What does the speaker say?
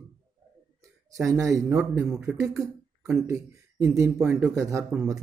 China is not democratic country. इन तीन पॉइंटों के आधार पर।